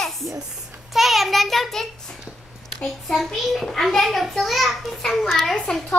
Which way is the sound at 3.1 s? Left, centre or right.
Centre.